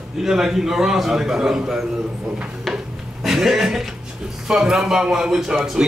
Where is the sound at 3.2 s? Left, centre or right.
Centre.